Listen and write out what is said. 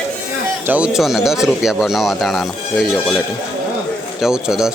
1410 રૂપિયા ભાવ નવા ધાણાનો. જોઈ લો ક્વોલિટી, 1410.